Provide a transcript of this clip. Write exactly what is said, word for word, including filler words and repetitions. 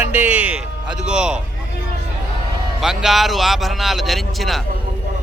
అండి, అదిగో బంగారు ఆభరణాలు ధరించిన.